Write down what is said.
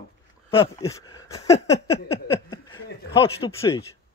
Chodź tu, przyjdź.